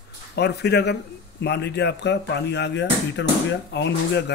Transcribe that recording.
और फिर अगर मान लीजिए आपका पानी आ गया, हीटर हो गया, ऑन हो गया,